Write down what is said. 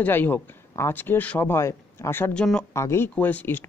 যাই হোক, আজকের সভায় আসার জন্য আগেই কোয়েস ইস্ট।